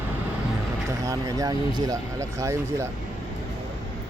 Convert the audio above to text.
นี่ครับ ทหารก็ย่างอยู่จั่งซี้ล่ะ อารักขาอยู่จั่งซี้ล่ะ